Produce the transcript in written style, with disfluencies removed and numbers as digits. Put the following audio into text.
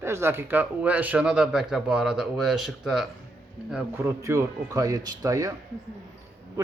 5 dakika UV ışığına da bekle bu arada. UV ışık da kurutuyor ukayı, çıtayı. Bu